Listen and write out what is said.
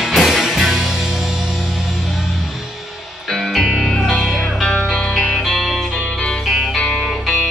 (no speech)